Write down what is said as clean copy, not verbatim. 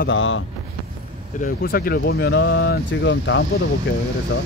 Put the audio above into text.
이렇게 굴삭기를 보면은 지금 다 한번 뻗어 볼게요. 그래서.